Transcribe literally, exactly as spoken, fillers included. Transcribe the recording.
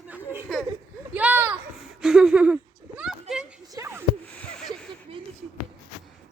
Ya. Ne yaptın? Çek çek, beni çek.